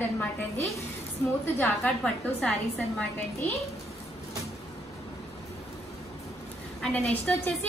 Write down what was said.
అనమాట అండి. Smooth jacquard పట్టు శారీస్ అనమాట అండి. అండ్ నెక్స్ట్ వచ్చేసి